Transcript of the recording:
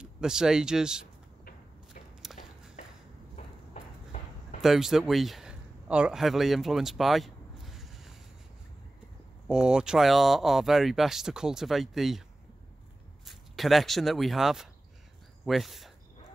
The sages, those that we are heavily influenced by, or try our very best to cultivate the connection that we have with